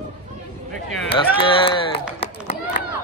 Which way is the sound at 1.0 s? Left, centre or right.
Centre.